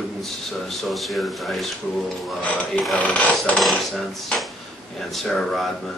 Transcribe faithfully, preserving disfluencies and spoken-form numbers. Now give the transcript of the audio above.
Students associate at the high school, uh, eight dollars and seventy cents. And Sarah Rodman,